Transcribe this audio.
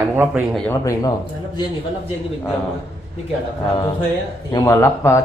Muốn lắp riêng thì vẫn lắp riêng đúng không? Lắp riêng thì vẫn lắp riêng như bình thường thôi, như kiểu là làm cho thuê á thì. Nhưng mà lắp.